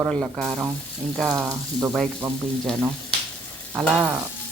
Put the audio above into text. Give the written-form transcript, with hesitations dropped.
కూరల్లో కారం ఇంకా దుబాయ్కి పంపించాను. అలా.